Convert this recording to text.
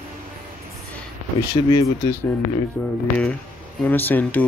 We should be able to send Wizard here. I'm gonna send two.